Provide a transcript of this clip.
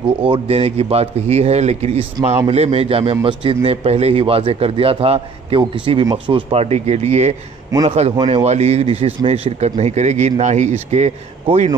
को वोट देने की बात कही है, लेकिन इस मामले में जामिया मस्जिद ने पहले ही वाज़ेह कर दिया था कि वो किसी भी मखसूस पार्टी के लिए मुनक़िद होने वाली नशिस्त में शिरकत नहीं करेगी, ना ही इसके कोई।